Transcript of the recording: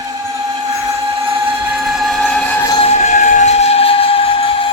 (no speech)